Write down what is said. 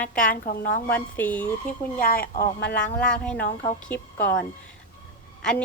อาการของน้องบอนสีที่คุณยายออกมาล้างรากให้น้องเขาคลิปก่อน อัน